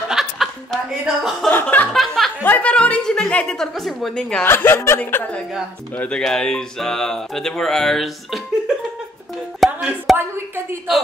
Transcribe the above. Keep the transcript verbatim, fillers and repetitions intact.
Ah, ina mo. Oy, pero original editor ko si Muning ah. Si Muning talaga. So ito guys, uh, twenty-four hours. One week ka dito.